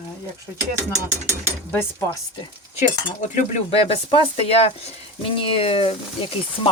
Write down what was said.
Якщо чесно, без пасти. Чесно, от люблю без пасти, мені якийсь смак.